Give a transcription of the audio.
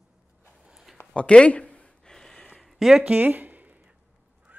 Ok? E aqui.